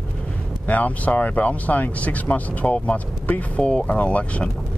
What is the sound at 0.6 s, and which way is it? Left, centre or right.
Speech, centre.